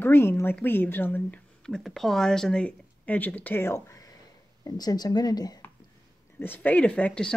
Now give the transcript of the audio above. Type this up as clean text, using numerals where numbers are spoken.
Green, like leaves on the, with the paws and the edge of the tail. And since I'm going to do this fade effect is